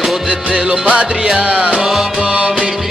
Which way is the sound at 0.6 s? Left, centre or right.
Right.